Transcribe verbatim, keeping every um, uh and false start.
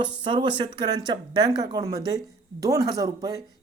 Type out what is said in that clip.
सर्व शेतकऱ्यांच्या बँक अकाउंटमध्ये दोन हजार रुपये.